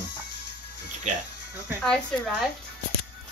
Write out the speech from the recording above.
What you got? Okay. I survived.